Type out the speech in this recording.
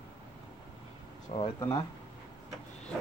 So ito na.